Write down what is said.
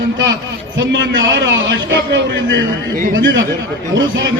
ಅಂತ ಸನ್ಮಾನ್ಯ ಆರ್ ಅಶೋಕ್ ಅವರು ಇಲ್ಲಿ ಬಂದಿದ್ದಾರೆ. ಅವರು ಸಹ.